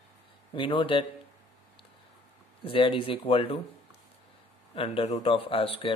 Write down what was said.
We know that z is equal to under root of r square.